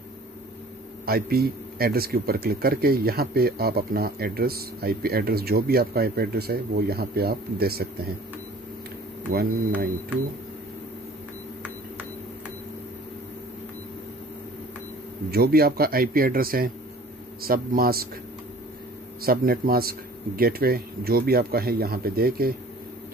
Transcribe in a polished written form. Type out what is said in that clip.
IP address के ऊपर click करके यहाँ पे आप अपना address, IP address, जो भी आपका आईपी एड्रेस है वो यहाँ पे आप दे सकते हैं। 192 जो भी आपका आईपी एड्रेस है, सब मास्क, सब net mask, gateway जो भी आपका है यहाँ पे दे के।